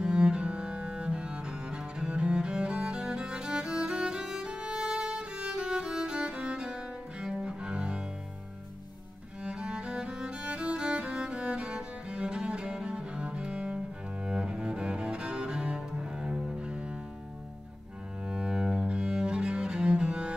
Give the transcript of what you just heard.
(no speech)